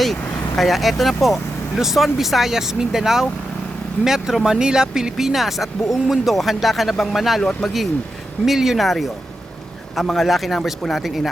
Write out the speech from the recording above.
Kaya eto na po, Luzon, Visayas, Mindanao, Metro Manila, Pilipinas at buong mundo, handa ka na bang manalo at maging milyonaryo? Ang mga lucky numbers po natin.